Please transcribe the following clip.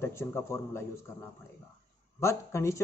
Fraction का formula use करना पड़ेगा। But condition.